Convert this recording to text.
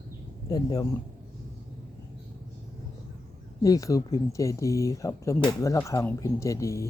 ญาติโยม นี่คือพิมพ์เจดีย์ครับ สมเด็จวัดระฆังพิมพ์เจดีย์